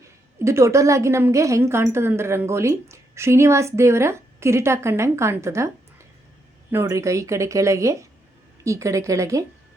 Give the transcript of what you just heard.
ಇದು ಟೋಟಲ್ ಆಗಿ ನಮಗೆ ಹೆಂಗೆ ಕಾಣ್ತದಂದ್ರೆ ರಂಗೋಲಿ ಶ್ರೀನಿವಾಸ ದೇವರ ಕಿರೀಟ ಕಂಡಂಗೆ ಕಾಣ್ತದ ನೋಡ್ರಿ. ಈಗ ಈ ಕಡೆ ಕೆಳಗೆ, ಈ ಕಡೆ ಕೆಳಗೆ.